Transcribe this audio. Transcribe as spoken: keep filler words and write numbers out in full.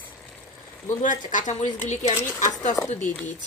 বন্ধুরা, কাঁচামরিচগুলিকে আমি আস্তে আস্তে দিয়ে দিয়েছি।